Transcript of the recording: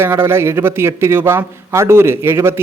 തേങ്ങയുടെ വില 78 രൂപ. അടൂര്.